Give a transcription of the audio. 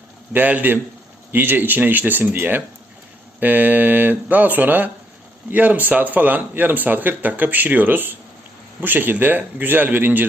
Deldim. İyice içine işlesin diye. Daha sonra yarım saat falan, yarım saat 40 dakika pişiriyoruz. Bu şekilde güzel bir incir.